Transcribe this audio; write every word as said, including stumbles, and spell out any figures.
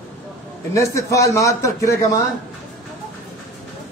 الناس تتفاعل معايا أكتر كده يا جماعة.